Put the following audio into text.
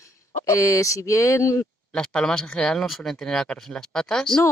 Si bien Las palomas en general no suelen tener ácaros en las patas. No.